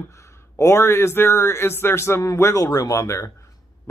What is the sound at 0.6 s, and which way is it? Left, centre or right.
Speech, left.